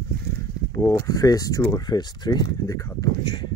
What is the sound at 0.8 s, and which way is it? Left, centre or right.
Speech, left.